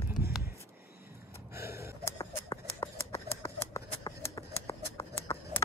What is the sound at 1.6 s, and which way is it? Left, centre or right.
Gasp, right.